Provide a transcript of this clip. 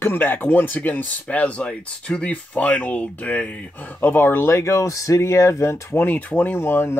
Welcome back once again, Spazites, to the final day of our LEGO City Advent 2021.